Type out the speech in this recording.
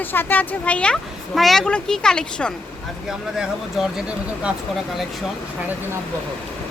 সাথে আছে ভাইয়া। ভাইয়াগুলো কি কালেকশন? আজকে আমরা দেখাবো জর্জেটের ভেতর কাজ করা কালেকশন, 3.5 হাত বহর।